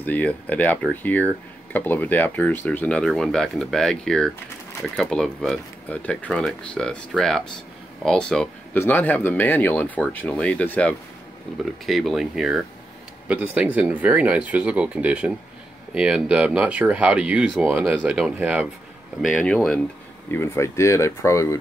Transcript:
The adapter here, a couple of adapters. There's another one back in the bag here. A couple of Tektronix straps also. Does not have the manual, unfortunately. It does have a little bit of cabling here. But this thing's in very nice physical condition, and I'm not sure how to use one as I don't have a manual, and even if I did, I probably would